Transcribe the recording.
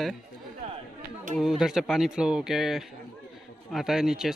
उधर से पानी फ्लो होके आता है नीचे।